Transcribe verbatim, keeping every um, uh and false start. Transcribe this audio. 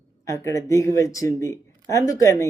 అక్కడ దిగి వచ్చింది. అందుకని.